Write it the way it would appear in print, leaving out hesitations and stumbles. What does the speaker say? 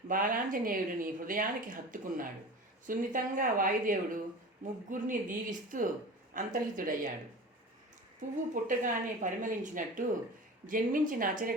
బాలాంజనేయుడిని హృదయానికి హత్తుకున్నాడు. సున్నితంగా వాయుదేవుడు ముగ్గురిని దీవిస్తూ అంతర్హితుడయ్యాడు. పువ్వు పుట్టగానే పరిమళించినట్టు జన్మించిన.